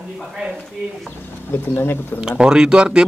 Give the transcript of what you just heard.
Betinanya keturunan. Ori itu artinya.